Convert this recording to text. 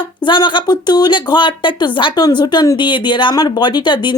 জামা কাপড় তুলে ঘরটা একটু ঝাটন ঝুটন দিয়ে দিয়ে, আর আমার বডিটা দিন।